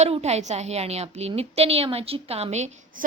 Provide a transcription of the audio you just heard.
उठायचं आहे आणि आपली नित्यनियमाची कामे.